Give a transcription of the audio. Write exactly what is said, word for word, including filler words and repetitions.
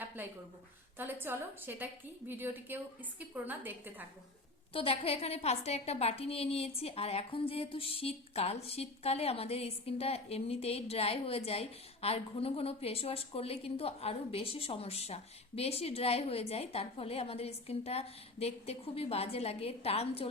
Apply করব। তাহলে চলো সেটা কি, ভিডিওটি কেউ স্কিপ করো না, দেখতে থাকো। তো দেখো, এখানে ফার্স্টে একটা বাটি নিয়ে নিয়েছি। আর এখন যেহেতু শীতকাল, শীতকালে আমাদের স্কিনটা এমনিতেই ড্রাই হয়ে যায়, আর ঘন ঘন ফেস ওয়াশ করলে কিন্তু আরও বেশি সমস্যা, বেশি ড্রাই হয়ে যায়। তার ফলে আমাদের স্কিনটা দেখতে খুবই বাজে লাগে, টান চলে।